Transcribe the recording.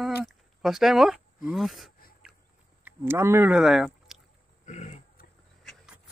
First time हो। दामी मिठो लाग्यो।